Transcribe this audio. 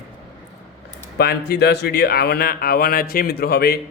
5થી 10 video આવવાના છે મિત્રો હવે.